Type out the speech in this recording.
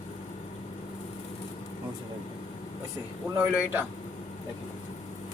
ওড়না হইলো এটা, দেখেন।